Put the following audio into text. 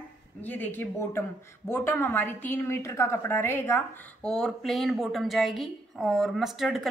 ये देखिए bottom, bottom हमारी 3 मीटर का कपड़ा रहेगा और प्लेन बॉटम जाएगी और मस्टर्ड।